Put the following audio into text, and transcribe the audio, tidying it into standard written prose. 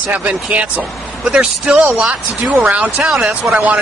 Have been canceled. But there's still a lot to do around town, and that's what I want.